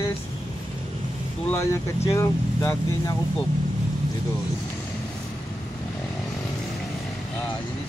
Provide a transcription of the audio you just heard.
Tulangnya kecil, dagingnya empuk. Gitu. Nah, ini.